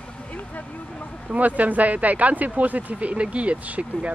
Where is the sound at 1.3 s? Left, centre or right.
Right.